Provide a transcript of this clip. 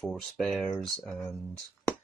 spares and